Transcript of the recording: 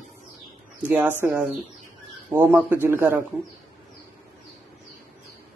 Gas కాదు, ఓమకు జీలకర్రకు.